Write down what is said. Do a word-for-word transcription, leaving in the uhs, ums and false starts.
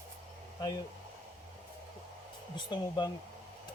Tayo, gusto mo bang